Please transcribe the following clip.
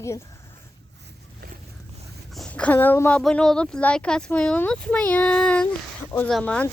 Bugün. Kanalıma abone olup like atmayı unutmayın. O zaman.